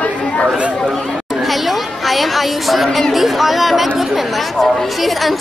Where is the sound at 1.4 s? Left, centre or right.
Centre.